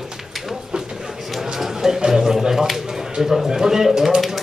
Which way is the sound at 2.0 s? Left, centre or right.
Centre.